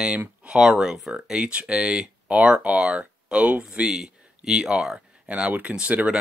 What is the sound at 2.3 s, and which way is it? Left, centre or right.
Speech, right.